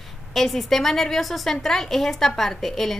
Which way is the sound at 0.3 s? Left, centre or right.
Centre.